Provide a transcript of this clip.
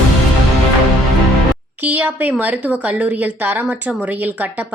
கியாப்பே மருத்துவக் கல்லூரியில் தரமற்ற முறையில் கட்டப்பட்ட.